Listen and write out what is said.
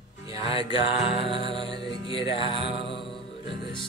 Yeah, I gotta get out of this.